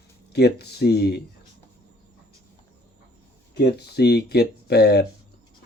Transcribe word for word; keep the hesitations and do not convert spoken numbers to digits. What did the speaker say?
เจ็ดสี่ เจ็ดสี่เจ็ดแปด